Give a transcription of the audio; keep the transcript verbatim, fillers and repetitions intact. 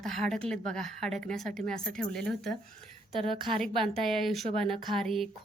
आता हडकलेत बघा, हडकण्यासाठी मी असं ठेवलेलं होतं. तर खारीक बांधता या हिशोबानं खारीक.